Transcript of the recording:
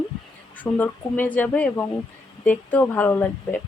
সুন্দর কমে যাবে এবং দেখতেও ভালো লাগবে।